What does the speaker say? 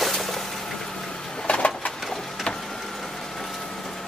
(no speech)